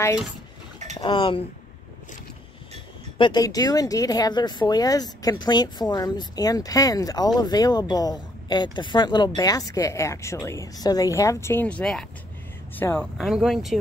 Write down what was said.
But they do indeed have their FOIAs, complaint forms, and pens all available at the front little basket, actually. So they have changed that. So I'm going to